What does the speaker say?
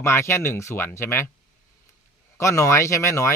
มาแค่1ส่วนใช่ไหม ก็น้อยใช่ไหมน้อย